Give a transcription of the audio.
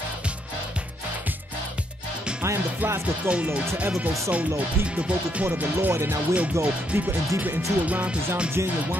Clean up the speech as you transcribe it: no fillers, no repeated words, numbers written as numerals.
I am the flyest Golo to ever go solo. Peep the vocal cord of the Lord and I will go deeper and deeper into a rhyme, 'cause I'm genuine.